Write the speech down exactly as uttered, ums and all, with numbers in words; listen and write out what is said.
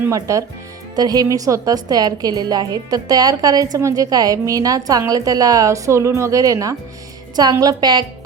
मटर. तर हे मी स्वतःच तयार केलेलं आहे. तर तयार करायचं म्हणजे काय, मी ना चांगलं त्याला सोलून वगैरे ना चांगलं पॅक.